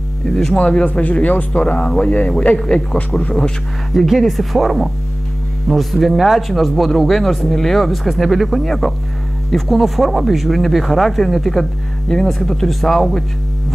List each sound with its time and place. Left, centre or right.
0.3 s speech: centre
0.6 s speech: left
2.6 s speech: centre
3.9 s speech: centre